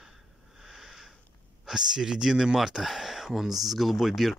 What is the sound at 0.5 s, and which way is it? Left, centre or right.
Sniff, centre.